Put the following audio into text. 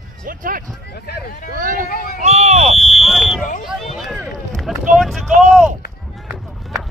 One touch. Oh! Let's go into goal.